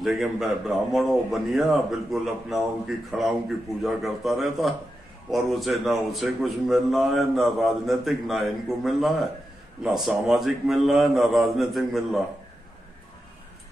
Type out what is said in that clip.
लेकिन मैं ब्राह्मण और बनिया बिल्कुल अपना उनकी खड़ाऊं की पूजा करता रहता और उसे ना उसे कुछ मिलना है, ना राजनीतिक, ना इनको मिलना है, ना सामाजिक मिलना है, ना राजनीतिक मिलना।